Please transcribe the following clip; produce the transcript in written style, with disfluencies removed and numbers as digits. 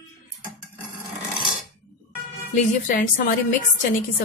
लीजिए फ्रेंड्स, हमारी मिक्स चने की सब्जी।